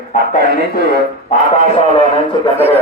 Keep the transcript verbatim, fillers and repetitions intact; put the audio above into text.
అక్కడి నుంచి ఆకాశంలో నుంచి కిందకి.